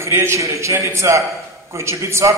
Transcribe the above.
Riječi i rečenica koji će biti svakako.